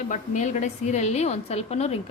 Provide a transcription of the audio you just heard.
But ಮೇಲ್ಗಡೆ ಸೀರೆಯಲ್ಲಿ ಒಂದು ಸ್ವಲ್ಪನೂ ರಿಂಕಲ್.